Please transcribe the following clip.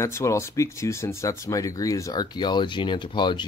That's what I'll speak to, since that's my degree, is archaeology and anthropology.